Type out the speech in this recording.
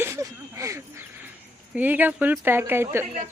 ಈಗ full pack ಆಯಿತು.